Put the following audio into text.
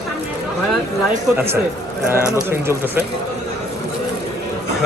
Live আচ্ছা, করতেছে। Unboxing চলতেছে।